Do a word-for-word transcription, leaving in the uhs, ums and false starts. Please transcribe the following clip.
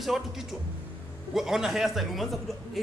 Watu kichwa. We- Ona hairstyle umeanza kujua.